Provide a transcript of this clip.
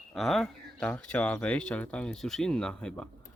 A, ta chciała wejść, ale tam jest już inna chyba.